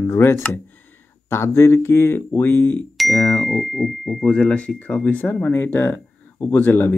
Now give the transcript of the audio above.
রয়েছে, তাদেরকে ওই উপজেলা শিক্ষা অফিসার, মানে এটা উপজেলা।